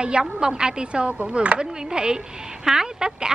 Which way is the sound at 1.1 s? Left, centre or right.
Right.